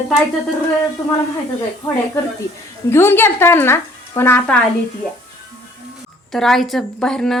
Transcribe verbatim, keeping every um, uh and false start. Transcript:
ताईचं तर तुम्हाला माहितच आहे, खोड्या करती. घेऊन गेलता ना, पण आता आली ती. तर आईचं बाहेरनं.